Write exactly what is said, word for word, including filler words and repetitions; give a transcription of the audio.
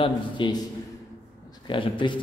Здесь, скажем, триста.